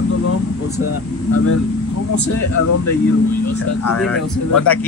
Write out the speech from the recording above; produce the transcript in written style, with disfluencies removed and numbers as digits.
Dom, o sea, a ver, ¿cómo sé a dónde ir, güey? O sea, tú dime, o sea, Ponte aquí.